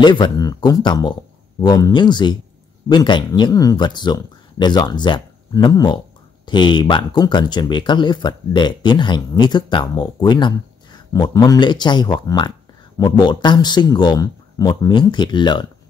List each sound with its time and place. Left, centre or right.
0.0 s speech: centre